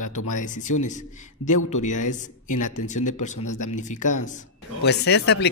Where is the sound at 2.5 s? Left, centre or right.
Left.